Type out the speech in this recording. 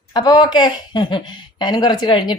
അപ്പോൾ ഓക്കെ, ഞാനും കുറച്ച് കഴിഞ്ഞിട്ട്.